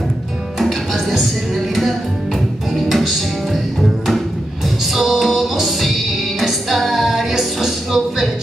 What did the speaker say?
Capaz de hacer realidad un imposible. Somos sin estar y eso es lo bello.